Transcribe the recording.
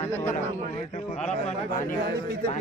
पानी।